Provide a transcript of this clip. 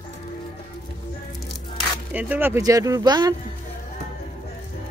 Itu lagu jadul banget.